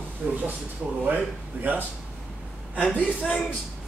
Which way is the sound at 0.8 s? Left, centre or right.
Centre.